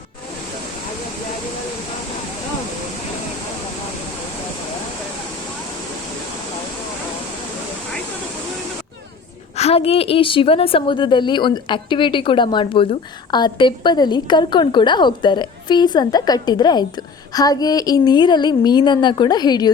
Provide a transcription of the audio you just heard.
ಹಾಗೆ ಈ ಶಿವನ ಸಮುದ್ರದಲ್ಲಿ ಒಂದು ಆಕ್ಟಿವಿಟಿ ಕೂಡ ಮಾಡ್ಬೋದು. ಆ ತೆಪ್ಪದಲ್ಲಿ ಕರ್ಕೊಂಡು ಕೂಡ ಹೋಗ್ತಾರೆ, ಫೀಸ್ ಅಂತ ಕಟ್ಟಿದರೆ ಆಯಿತು. ಹಾಗೆ ಈ ನೀರಲ್ಲಿ ಮೀನನ್ನು ಕೂಡ ಹಿಡಿಯೋದು.